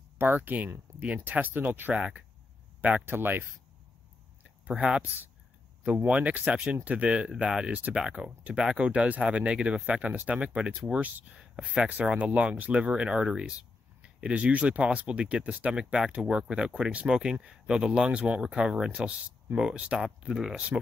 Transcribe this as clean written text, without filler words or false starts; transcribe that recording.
Sparking the intestinal tract back to life. Perhaps the one exception to that is tobacco. Tobacco does have a negative effect on the stomach, but its worst effects are on the lungs, liver, and arteries. It is usually possible to get the stomach back to work without quitting smoking, though the lungs won't recover until smoking.